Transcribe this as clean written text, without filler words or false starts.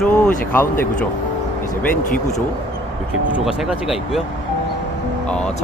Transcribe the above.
이제 가운데 구조, 이제 맨 뒤 구조, 이렇게 구조가 세 가지가 있고요.